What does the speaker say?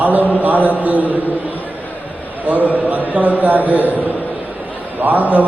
வாழும் காலத்தில் ஒரு மக்களுக்காக வாழ்ந்தவர்.